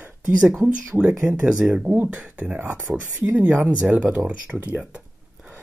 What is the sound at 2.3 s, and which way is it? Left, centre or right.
Speech, right.